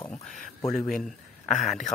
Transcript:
ของบริเวณอาหารที่เขา